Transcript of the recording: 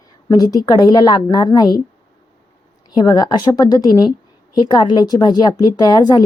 म्हणजे ती कढईला लागणार नाही. हे बघा, अशा पद्धतीने ही कारल्याची भाजी आपली तयार झाली.